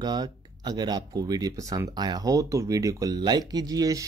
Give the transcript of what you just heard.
अगर आपको वीडियो पसंद आया हो तो वीडियो को लाइक कीजिए।